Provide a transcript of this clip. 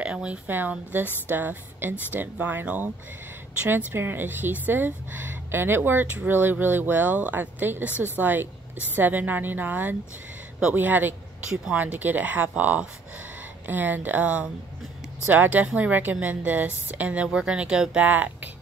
And we found this stuff, instant vinyl, transparent adhesive, and it worked really, really well. I think this was like $7.99, but we had a coupon to get it half off. And so I definitely recommend this. And then we're going to go back.